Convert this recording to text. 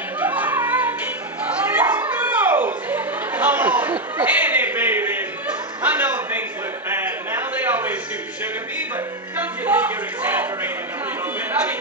Oh, no! Oh, Annie, baby. I know things look bad now. They always do, Sugar Bee, but don't you think you're exaggerating a little bit? I mean,